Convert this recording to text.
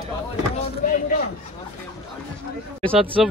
मेरे साथ सब।